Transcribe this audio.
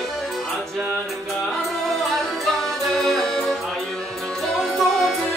Ажарыңга арбады, айылды.